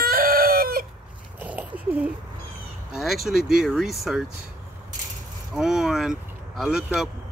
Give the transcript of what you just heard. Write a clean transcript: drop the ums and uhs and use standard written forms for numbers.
I actually did research on, I looked up